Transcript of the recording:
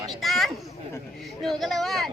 มีตังค์ หนูก็เลยว่า